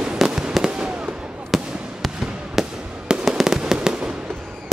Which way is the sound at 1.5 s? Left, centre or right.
Centre.